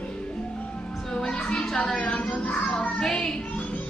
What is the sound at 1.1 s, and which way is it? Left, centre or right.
Music, left.